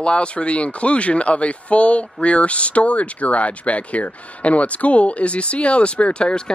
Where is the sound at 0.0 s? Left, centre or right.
Left.